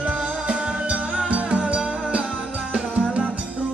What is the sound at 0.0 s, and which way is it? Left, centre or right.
Music, right.